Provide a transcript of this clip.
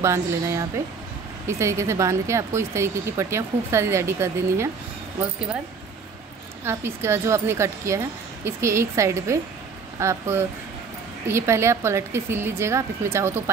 बांध लेना है। यहाँ पे इस तरीके से बांध के आपको इस तरीके की पट्टियाँ खूब सारी रेडी कर देनी है। और उसके बाद आप इसका जो आपने कट किया है इसके एक साइड पे आप ये पहले आप पलट के सिल लीजिएगा। आप इसमें चाहो तो।